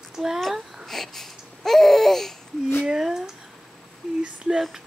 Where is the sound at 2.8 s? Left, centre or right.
Centre.